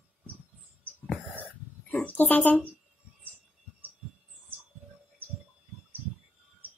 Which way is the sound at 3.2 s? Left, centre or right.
Right.